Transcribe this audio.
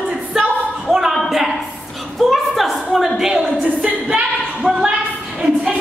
Itself on our backs, forced us on a daily to sit back, relax, and take